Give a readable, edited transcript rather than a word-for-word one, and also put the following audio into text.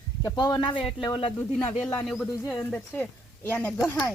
કે પવન આવે એટલે ઓલા દૂધીના વેલા ને એવું બધું જે અંદર છે એ આને ગહાય.